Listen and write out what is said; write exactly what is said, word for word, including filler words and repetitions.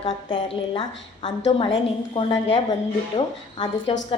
ಆಗ್ತಾ ಇರಲಿಲ್ಲ. ಅಂತೂ ಮಳೆ ನಿಂತ್ಕೊಂಡಂಗೆ ಬಂದುಬಿಟ್ಟು ಅದಕ್ಕೋಸ್ಕರ.